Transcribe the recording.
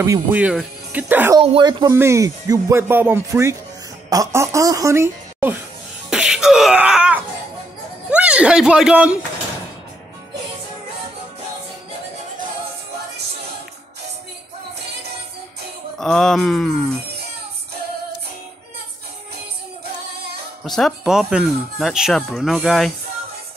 Be weird. Get the hell away from me, you wet Bob freak. Honey. Wee! Hey, Flygon! Was that Bob and that Bruno guy?